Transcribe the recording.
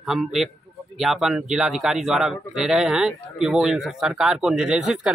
हम एक ज्ञापन जिलाधिकारी द्वारा दे रहे हैं कि वो इन सरकार को निर्देशित करें।